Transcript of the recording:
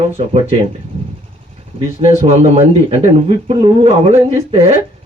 Support చేయండి. Business 100 మంది అంటే నువ్వు ఇప్పుడు అవలంబిస్తే.